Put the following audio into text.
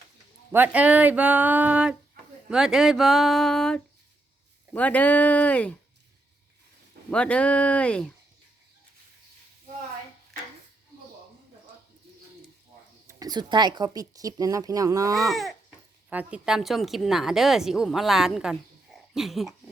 บอสเอ้ยบอส บอสเอ้ยบอส บอสเอ้ย บอสเอ้ย สุดท้ายขอปิดคลิปนะเนาะพี่น้องเนาะ ฝากติดตามชมคลิปหน้าเด้อสิอุ้มเอาหลานก่อน